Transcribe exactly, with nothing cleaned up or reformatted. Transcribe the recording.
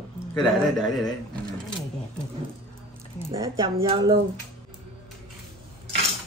Cái để đây, để đây, để. Cái này đẹp đẹp. Để chồng vô luôn.